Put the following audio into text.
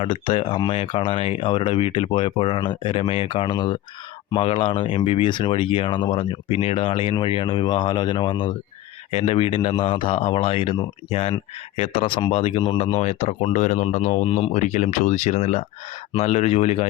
അടുത്ത അമ്മയെ കാണാനായി അവരുടെ വീട്ടിൽ പോയപ്പോഴാണ് രമയെ കാണുന്നത്. മകളാണ്, MBBSന് പഠിക്കുകയാണെന്ന് പറഞ്ഞു. പിന്നീട് അളിയൻ വഴിയാണ് വിവാഹാലോചന വന്നത്. എന്റെ വീടിന്റെ നാഥ അവളായിരുന്നു. ഞാൻ എത്ര സമ്പാദിക്കുന്നുണ്ടെന്നോ എത്ര കൊണ്ടുവരുന്നുണ്ടെന്നോ ഒന്നും ഒരിക്കലും ചോദിച്ചിരുന്നില്ല. നല്ലൊരു ജോലി.